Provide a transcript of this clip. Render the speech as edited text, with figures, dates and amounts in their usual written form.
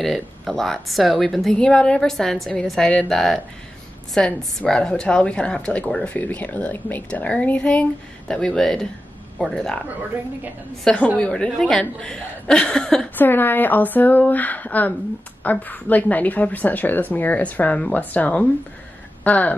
It a lot. So we've been thinking about it ever since, and we decided that since we're at a hotel, we kind of have to like order food. We can't really like make dinner or anything, that we would order that. We're ordering it again. So we ordered it again. Sarah and I also are like 95% sure this mirror is from West Elm.